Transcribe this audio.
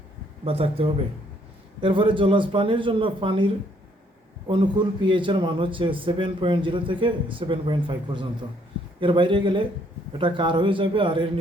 বা থাকতে হবে। এরপরে জলজ প্রাণীর জন্য পানির অনুকূল পিএইচের মান হচ্ছে 7.0 থেকে 7.5 পর্যন্ত। এর বাইরে গেলে এটা ক্ষার হয়ে যাবে আর এর।